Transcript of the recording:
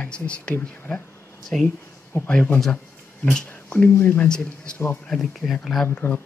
लागि चाहिँ CCTV camera चाहिँ उपयोग हुन्छ। हेर्नुहोस्, कुनै पनि मान्छेले त्यस्तो अपराधिक क्रियाकलापहरू।